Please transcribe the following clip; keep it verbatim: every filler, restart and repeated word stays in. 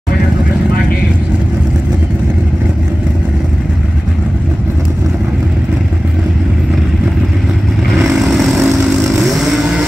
Winner for Mister Mike Ames.